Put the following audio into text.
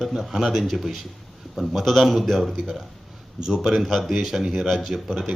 ना, हाना त्यांचे पैसे, पण मतदान मुद्द्यावरती करा. जोपर्यंत हा देश आणि हे राज्य परत.